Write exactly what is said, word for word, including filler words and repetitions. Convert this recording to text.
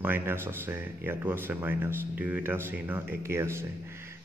Minus আছে, ইয়াতো আছে মাইনাছ, দুয়োটা চিহ্ন একেই আছে।